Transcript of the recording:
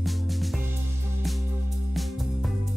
(no speech)